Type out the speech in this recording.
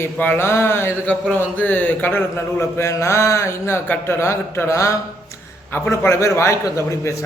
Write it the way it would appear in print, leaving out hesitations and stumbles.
பாலம், இதுக்கப்புறம் வந்து கடலுக்கு நடுவில் பேனா, இன்னும் கட்டடம் கிட்டடம் அப்படின்னு பல பேர் வாய்க்கு வந்தபடி பேசுகிறாங்க.